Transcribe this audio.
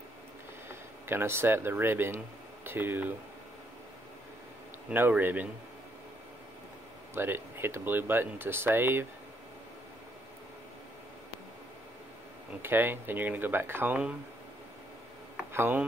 Gonna set the ribbon to no ribbon. Let it hit the blue button to save. Okay, then you're gonna go back home.